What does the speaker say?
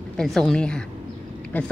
เป็นทรงนี้ค่ะ เป็น